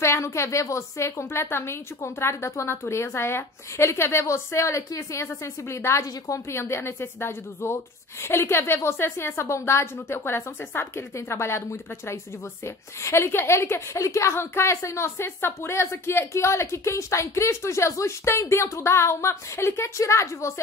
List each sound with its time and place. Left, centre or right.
0.0 s a woman's voice: left